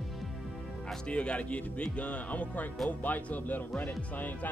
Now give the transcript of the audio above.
I still got to get the big gun. I'm gonna crank both bikes up, let them run at the same time.